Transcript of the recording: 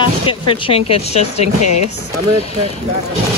Basket for trinkets just in case. I'm gonna check back.